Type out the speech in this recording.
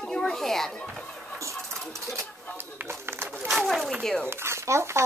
Your head. Now what do we do? L.